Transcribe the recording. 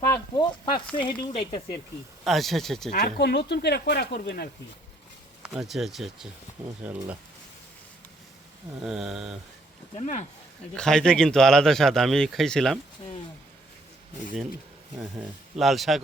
পাকবো, পাকছে হেডি উড়াইতেছে আর কি। আচ্ছা আচ্ছা আচ্ছা। আর কোন নতুন করে করা করবেন আর কি। আচ্ছা আচ্ছা আচ্ছা, মাশাআল্লাহ। তাই না? খাইতে কিন্তু আলাদা স্বাদ, আমি খাইছিলাম একদিন। হ্যাঁ হ্যাঁ, লাল শাক।